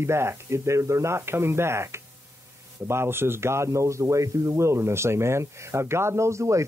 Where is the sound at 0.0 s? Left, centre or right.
Right.